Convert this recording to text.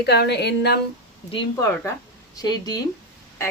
এই কারণে এর নাম ডিম পরোটা। সেই ডিম।